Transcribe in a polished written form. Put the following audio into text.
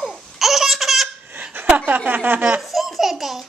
Today.